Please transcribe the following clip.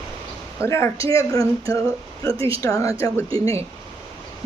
राष्ट्रीय ग्रंथ प्रतिष्ठानाच्या वतीने.